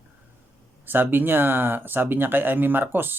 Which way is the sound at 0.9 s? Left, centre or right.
Right.